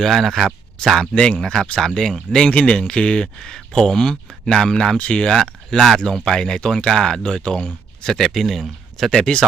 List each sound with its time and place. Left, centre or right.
0.0 s speech: centre
0.9 s speech: centre
5.3 s speech: centre
8.0 s speech: centre